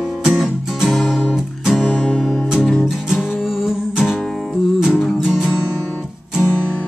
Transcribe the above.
Ooh, ooh.